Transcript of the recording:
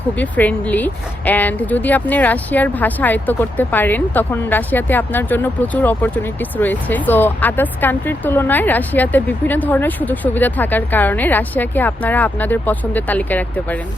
খুবই friendly and যদি আপনি রাশিয়ার ভাষা আয়ত্ত করতে পারেন, তখন রাশিয়াতে আপনার জন্য প্রচুর অপরচুনিটিস রয়েছে। তো আদার্স কান্ট্রির তুলনায় রাশিয়াতে বিভিন্ন ধরনের সুযোগ সুবিধা থাকার কারণে রাশিয়াকে আপনারা আপনাদের পছন্দের তালিকায় রাখতে পারেন।